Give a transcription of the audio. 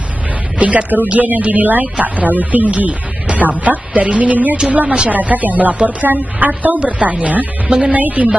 Tingkat kerugian yang dinilai tak terlalu tinggi, tampak dari minimnya jumlah masyarakat yang melaporkan atau bertanya mengenai timbangan.